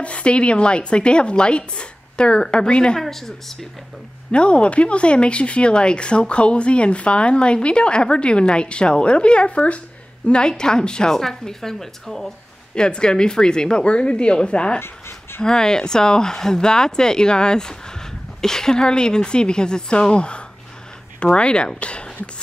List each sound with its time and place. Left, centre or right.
0.0 s speech: left
3.0 s speech: centre
4.3 s speech: left; by 12.3 s centre
12.7 s speech: left
14.8 s a sound: left
15.4 s speech: centre